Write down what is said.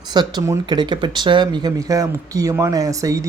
சற்று முன் கிடைக்கப்பெற்ற மிக மிக முக்கியமான செய்தி.